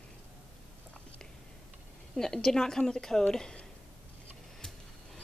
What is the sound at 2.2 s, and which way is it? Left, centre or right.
A woman's voice, centre.